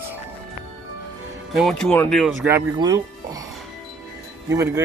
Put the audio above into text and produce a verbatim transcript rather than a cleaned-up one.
Then what you wanna do is grab your glue, give it a good